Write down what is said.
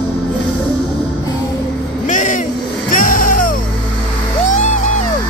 Me do! Woo!